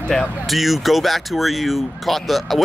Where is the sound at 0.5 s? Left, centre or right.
Centre.